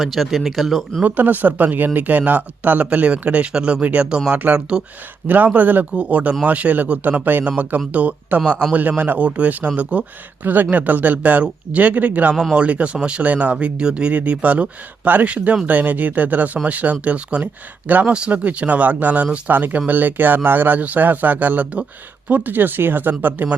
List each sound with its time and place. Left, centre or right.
0.0 s speech: centre
1.0 s speech: right
12.3 s speech: centre
12.5 s speech: centre